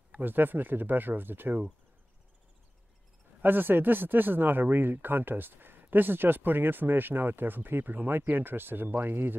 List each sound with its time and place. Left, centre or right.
0.2 s speech: right
3.4 s speech: right